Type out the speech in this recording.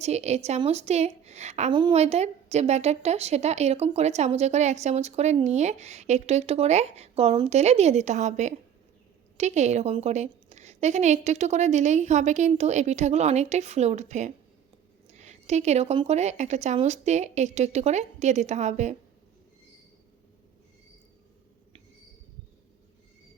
এই চামচ দিয়ে আমন ময়দার যে ব্যাটারটা সেটা এরকম করে চামচে করে এক চামচ করে নিয়ে একটু একটু করে গরম তেলে দিয়ে দিতে হবে, ঠিক এইরকম করে। তো এখানে একটু একটু করে দিলেই হবে, কিন্তু এই পিঠাগুলো অনেকটাই ফুলে উঠবে। ঠিক এরকম করে একটা চামচ দিয়ে একটু একটু করে দিয়ে দিতে হবে।